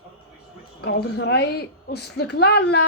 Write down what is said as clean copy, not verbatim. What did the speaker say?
Galatasaray ıslıklarla.